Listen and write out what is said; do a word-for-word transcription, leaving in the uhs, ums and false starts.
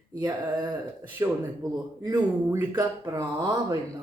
Я, е, що у них було? Люлька, правильно.